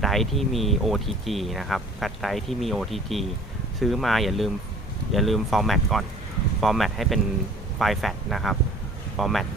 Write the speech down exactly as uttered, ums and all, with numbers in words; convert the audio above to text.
ไดรฟ์ที่มี OTG นะครับแฟลชไดรฟ์ที่มี OTG ซื้อมาอย่าลืมอย่าลืม format ก่อน format ให้เป็นไฟล์แฟลชนะครับ format.